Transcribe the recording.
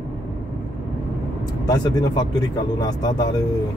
Stai să vină facturica luna asta, dar.